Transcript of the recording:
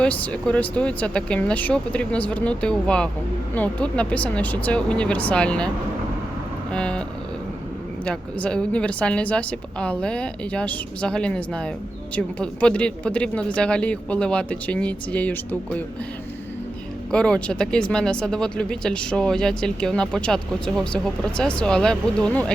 Хтось користується таким, на що потрібно звернути увагу? Ну, тут написано, що це універсальний засіб, але я ж взагалі не знаю, чи потрібно взагалі їх поливати чи ні цією штукою. Коротше, такий з мене садовод-любитель, що я тільки на початку цього всього процесу, але буду, ну,